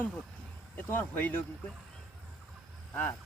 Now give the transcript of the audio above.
সম্পত্তি এ তোমার হইল কি করে? হ্যাঁ।